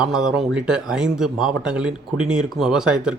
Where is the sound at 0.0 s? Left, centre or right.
Centre.